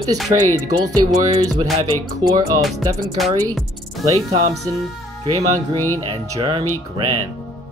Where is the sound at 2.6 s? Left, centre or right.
Centre.